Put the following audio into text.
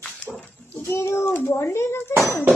ಇದೇನು ಬಾಂಡೆ.